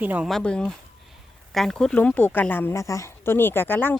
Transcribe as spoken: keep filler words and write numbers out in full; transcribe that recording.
พี่น้องมาเบิง การขุดหลุมปลูกกะหล่ำนะคะ ตัวนี้ก็กำลัง